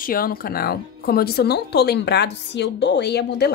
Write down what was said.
No canal. Como eu disse, eu não tô lembrado se eu doei a modelagem.